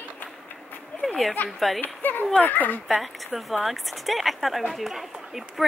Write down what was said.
Hey everybody, welcome back to the vlog. So today I thought I would do a brand